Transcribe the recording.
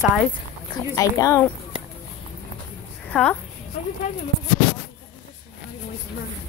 Size. I don't. Huh? I'm surprised your mom.